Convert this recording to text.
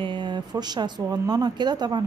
فرشة صغننة كده طبعا.